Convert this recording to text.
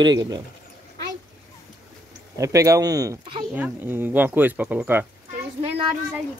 Peraí, Gabriel. Ai. Vai pegar alguma coisa pra colocar. Tem os menores ali.